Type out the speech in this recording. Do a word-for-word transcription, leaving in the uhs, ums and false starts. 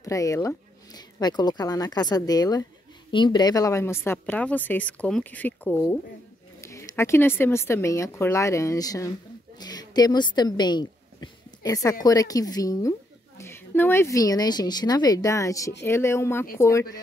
Pra ela. Vai colocar lá na casa dela. E em breve ela vai mostrar pra vocês como que ficou. Aqui nós temos também a cor laranja. Temos também essa cor aqui, vinho. Não é vinho, né, gente? Na verdade, ela é uma cor.